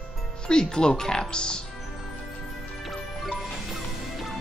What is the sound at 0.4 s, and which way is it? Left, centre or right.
Speech, left.